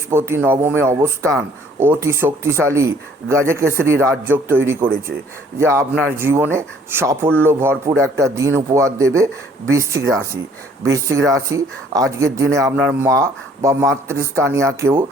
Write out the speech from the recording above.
বৃহস্পতি নবমে অবস্থান অতি শক্তিশালী গজকেশরী রাজযোগ তৈরি করেছে, যে আপনার জীবনে সাফল্য ভরপুর একটা দিন উপহার দেবে বৃশ্চিক রাশি। বৃশ্চিক রাশি আজকের দিনে আপনার মা বা মাতৃস্থানীয় কেউ